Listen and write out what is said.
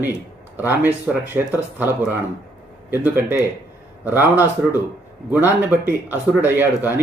రామేశ్వర క్షేత్ర స్థల పురాణం. ఎందుకంటే రావణాసురుడు గుణాన్ని బట్టి అసురుడయ్యాడు కానీ.